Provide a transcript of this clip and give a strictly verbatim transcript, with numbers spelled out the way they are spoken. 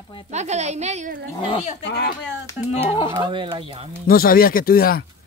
Bácala y medio. No. A ver, la Yami. No sabías que tu hija.